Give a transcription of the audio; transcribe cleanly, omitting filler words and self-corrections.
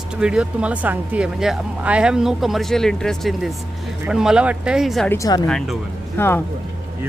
व्हिडिओत तुम्हाला सांगतेय, म्हणजे I have no commercial interest in this, पण मला वाटतंय ही साडी छान आहे. Hand woven. हां.